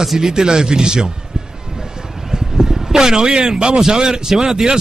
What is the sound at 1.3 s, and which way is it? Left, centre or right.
Music, right.